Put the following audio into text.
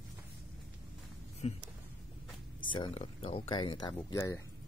Sơn đổ cây người ta buộc dây rồi.